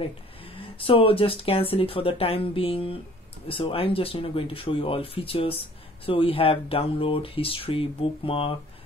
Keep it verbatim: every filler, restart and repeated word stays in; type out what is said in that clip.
Right. So just cancel it for the time being. So I'm just you know going to show you all features. So we have download, history, bookmark.